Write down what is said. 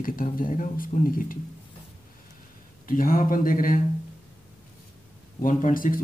की तरफ जाएगा उसको निगेटिव। तो यहाँ अपन देख रहे हैं 1.6।